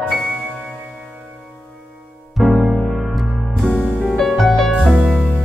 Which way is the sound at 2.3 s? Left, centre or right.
Centre.